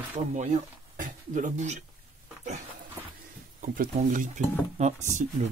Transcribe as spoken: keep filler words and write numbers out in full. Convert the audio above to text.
Pas moyen de la bouger. Complètement grippée. Ah si, le